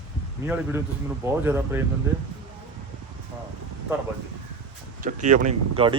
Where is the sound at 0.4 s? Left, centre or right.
Centre.